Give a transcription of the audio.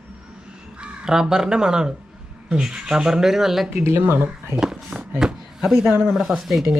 റബ്ബറിന്റെ മണമാണ്. റബ്ബറിന്റെ ഒരു നല്ല കിടിലം മണം. High high. അപ്പോൾ ഇതാണ് നമ്മുടെ ഫസ്റ്റ് ഐറ്റം.